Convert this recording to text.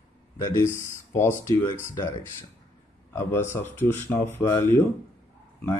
That is positive x direction. அப்போ substitution of value.